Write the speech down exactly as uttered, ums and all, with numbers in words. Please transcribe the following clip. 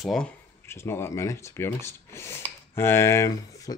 Floor, which is not that many, to be honest. Um, flick.